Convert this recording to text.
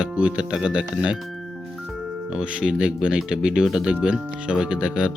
কুয়েতের টাকা দেখেন নাই, অবশ্যই দেখবেন, এইটা ভিডিওটা দেখবেন, সবাইকে দেখার।